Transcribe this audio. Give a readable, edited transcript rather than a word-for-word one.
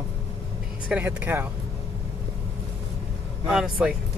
He's gonna hit the cow. Honestly.